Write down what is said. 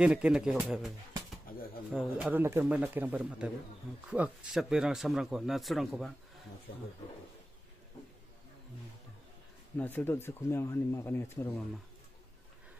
Nake, nake, aro nake, nake rang bar mata. Ku·ak chatberang samrangko, nachilrangkoba. Nachilde on·tisa komiangaha inema aganengachim aro mama.